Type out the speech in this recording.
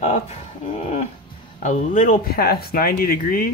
Up a little past 90 degrees.